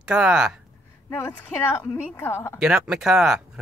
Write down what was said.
Car. No, it's get out me car. Get out my car.